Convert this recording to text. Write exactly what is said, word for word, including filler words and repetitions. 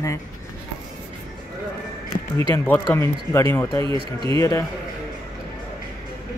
है। We ten बहुत कम गाड़ी में होता है। ये इसका इंटीरियर है।